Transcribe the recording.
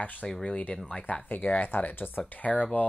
Actually really didn't like that figure. I thought it just looked terrible.